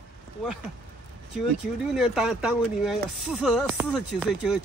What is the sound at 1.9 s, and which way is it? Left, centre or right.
Speech, centre.